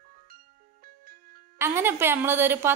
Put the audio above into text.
അങ്ങനെ ഇപ്പോൾ നമ്മളിതൊരു